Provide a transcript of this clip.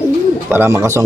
Para makasung.